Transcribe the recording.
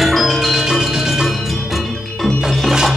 (no speech)